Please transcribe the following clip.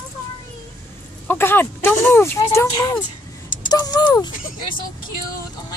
Sorry. Oh God, don't move. Don't move. Don't move. You're so cute. Oh my.